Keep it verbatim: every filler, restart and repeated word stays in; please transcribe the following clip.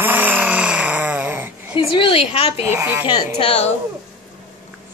He's really happy if you can't tell.